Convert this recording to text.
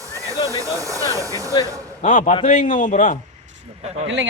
ஆ, பத்து வைங்க மாமா. அப்புறம் இல்லைங்க.